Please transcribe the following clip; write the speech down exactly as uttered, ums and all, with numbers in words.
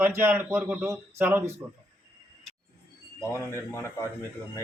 పనిచేయాలని కోరుకుంటూ సెలవు తీసుకుంటాం. భవన నిర్మాణ కార్మికుల.